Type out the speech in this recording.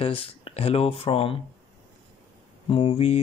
Hello from movie.